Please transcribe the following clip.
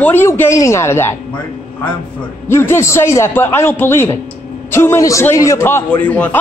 What are you gaining out of that? I am sorry. You did say that, but I don't believe it. 2 minutes later, you What do you want?